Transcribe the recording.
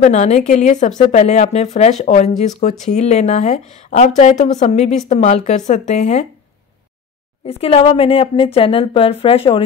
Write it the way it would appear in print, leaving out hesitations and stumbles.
बनाने के लिए सबसे पहले आपने फ्रेश ऑरेंजेस को छील लेना है। आप चाहे तो मौसमी भी इस्तेमाल कर सकते हैं। इसके अलावा मैंने अपने चैनल पर फ्रेश ऑरेंज।